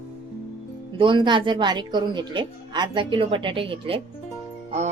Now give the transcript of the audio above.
2 गाजर बारीक करून घेतले, अर्धा किलो बटाटे घेतले.